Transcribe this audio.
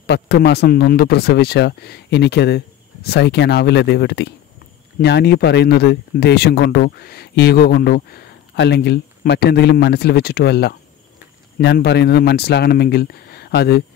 10 മാസം നൊന്ത് പ്രസവിച്ച എനിക്കത് സഹിക്കാനാവില്ല ദേവേടത്തി. ഞാനീ പറയുന്നത് ദേഷ്യം കൊണ്ടോ ഈഗോ കൊണ്ടോ അല്ലെങ്കിൽ മറ്റെന്തെങ്കിലും മനസ്സിൽ വെച്ചിട്ടോ അല്ല. ഞാൻ പറയുന്നത് മനസ്സിലാകണമെങ്കിൽ അത്